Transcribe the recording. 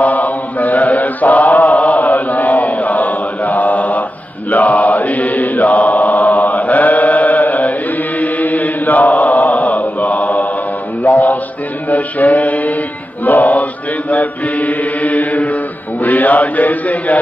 Muhammed salli ala la ilahe illallah. Lost in the sheikh, lost in the pir, we are gazing at.